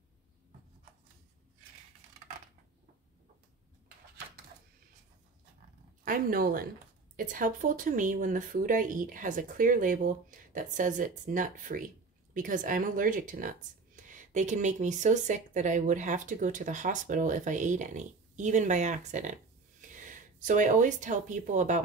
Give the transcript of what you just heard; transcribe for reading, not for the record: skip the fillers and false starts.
I'm Nolan. It's helpful to me when the food I eat has a clear label that says it's nut-free, because I'm allergic to nuts. They can make me so sick that I would have to go to the hospital if I ate any, even by accident. So I always tell people about